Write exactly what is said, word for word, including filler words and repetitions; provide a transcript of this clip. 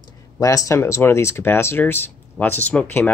Last time it was one of these capacitors. Lots of smoke came out.